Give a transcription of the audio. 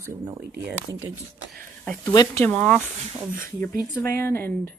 I have no idea. I think I whipped him off of your pizza van and.